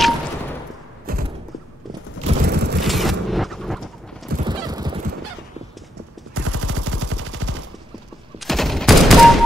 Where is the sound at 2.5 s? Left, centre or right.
Right.